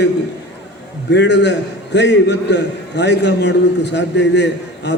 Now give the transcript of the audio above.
ಬೇಡದ ಕೈ ಇವತ್ತು ಕಾಯಕ ಮಾಡೋದಕ್ಕೆ ಸಾಧ್ಯ ಇದೆ. ಆ.